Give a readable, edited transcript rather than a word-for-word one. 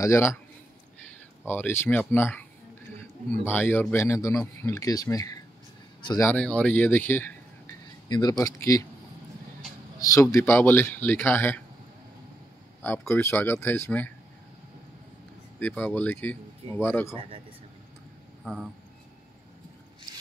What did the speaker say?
नज़ारा। और इसमें अपना भाई और बहनें दोनों मिलके इसमें सजा रहे हैं। और ये देखिए इंद्रप्रस्थ की शुभ दीपावली लिखा है, आपको भी स्वागत है इसमें, दीपावली की मुबारक हो। हाँ।